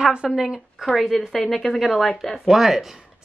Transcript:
I have something crazy to say. Nick isn't going to like this. What?